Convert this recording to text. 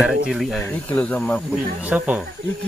Arek cilik ae. Iki lho sama Mahfud. Sopo? Iki.